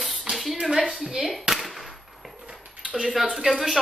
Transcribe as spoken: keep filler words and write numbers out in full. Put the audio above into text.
J'ai fini de me maquiller. J'ai fait un truc un peu.